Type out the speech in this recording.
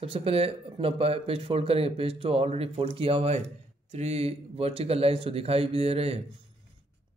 सबसे पहले अपना पेज फोल्ड करेंगे। पेज तो ऑलरेडी फोल्ड किया हुआ है, 3 वर्टिकल लाइंस तो दिखाई भी दे रहे हैं।